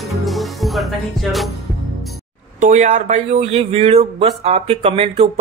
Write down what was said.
Video को शुरू करते हैं, चलो। तो यार भाई ये वीडियो बस आपके कमेंट के ऊपर।